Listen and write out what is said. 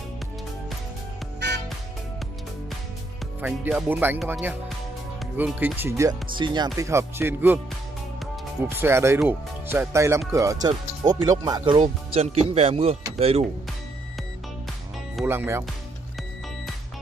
Phanh đĩa 4 bánh các bác nhé. Gương kính chỉnh điện, xi nhan tích hợp trên gương. Cụp xòe đầy đủ, tay nắm cửa, chân ốp inox mạ chrome, chân kính về mưa đầy đủ. Vô lăng méo.